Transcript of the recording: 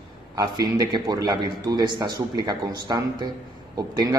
A fin de que por la virtud de esta súplica constante obtenga.